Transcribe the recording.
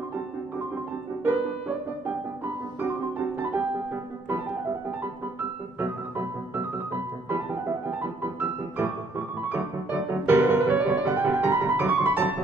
(no speech)